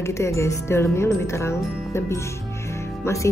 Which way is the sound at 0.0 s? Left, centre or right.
Left.